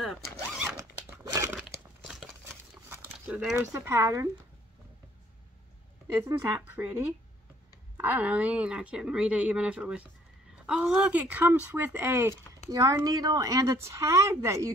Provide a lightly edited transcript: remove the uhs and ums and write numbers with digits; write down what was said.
Up. So there's the pattern. Isn't that pretty? I don't know, I can't read it even if it was... Oh, look, it comes with a yarn needle and a tag that you